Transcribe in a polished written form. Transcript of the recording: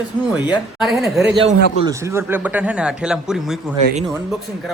શું હોય યાર, મારે હે ને ઘરે જવું છે. આપણું silver play button હે ને, આ ઠેલામાં પૂરી મૂક્યું છે, એનું અનબોક્સિંગ.